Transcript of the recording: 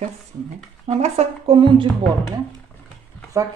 Assim, né? Uma massa comum de bolo, né? Só que